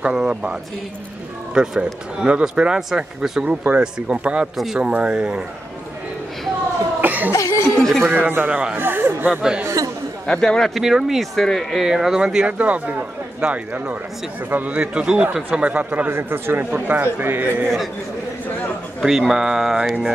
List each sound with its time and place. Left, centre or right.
0.0 s speech: centre
3.4 s speech: right
7.0 s cough: right
7.3 s chuckle: left
8.1 s speech: right
9.3 s speech: centre
10.2 s a man's voice: centre
10.8 s speech: centre
11.3 s speech: centre
11.8 s speech: centre; by 14.8 s right
14.8 s speech: centre
16.1 s a man's voice: right
19.0 s speech: centre